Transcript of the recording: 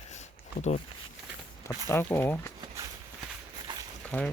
포도 다 따고.